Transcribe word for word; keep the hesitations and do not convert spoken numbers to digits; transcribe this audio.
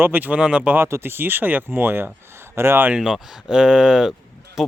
Робить вона набагато тихіша, як моя. Реально. Е, по-